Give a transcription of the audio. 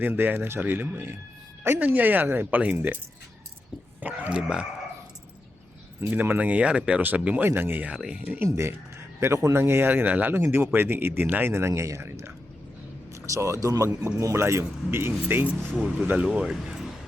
Dayain ang sarili mo eh. Ay, nangyayari na pala, hindi. Di ba? Hindi naman nangyayari, pero sabi mo, ay, nangyayari. Hindi. Pero kung nangyayari na, lalong hindi mo pwedeng i-deny na nangyayari na. So, doon magmumula yung being thankful to the Lord.